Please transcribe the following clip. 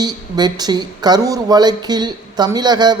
வெற்றி. கரூர் வழக்கில் தமிழக.